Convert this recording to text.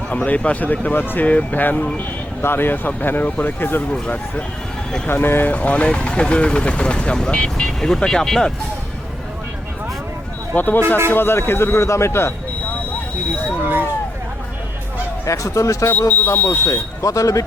আমরা এই পাশে দেখতে পাচ্ছি ভ্যান দাঁড়িয়ে, সব ভ্যানের উপরে খেজুর গুড় রাখছে। এখানে অনেক খেজুরের গুড় দেখতে পাচ্ছি আমরা। এই গুড়টা কি আপনার? কত বলছে আজকে বাজারে খেজুর গুড়ের দাম? এটা 30, 40। 140 টাকা পর্যন্ত দাম বলছে। কত হলে বিক্রি?